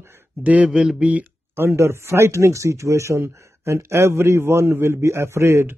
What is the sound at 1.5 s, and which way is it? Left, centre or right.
Speech, right.